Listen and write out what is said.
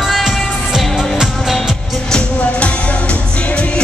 Myself, I'm addicted to a life of material.